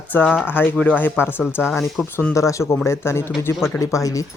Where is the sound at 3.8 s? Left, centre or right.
Left.